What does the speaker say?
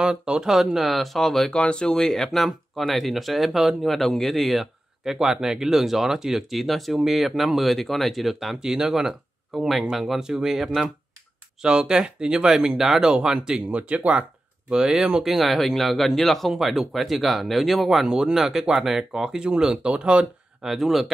Tốt hơn so với con Xiaomi F5. Con này thì nó sẽ êm hơn, nhưng mà đồng nghĩa thì cái quạt này cái lượng gió nó chỉ được 9 thôi. Xiaomi F5 10 thì con này chỉ được 8 9 thôi con ạ, không mạnh bằng con Xiaomi F5. Rồi ok, thì như vậy mình đã đổ hoàn chỉnh một chiếc quạt với một cái ngoại hình là gần như là không phải đục khoét gì cả. Nếu như mà các bạn muốn cái quạt này có cái dung lượng tốt hơn, dung lượng.